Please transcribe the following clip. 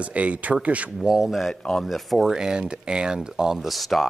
A Turkish walnut on the fore end and on the stock.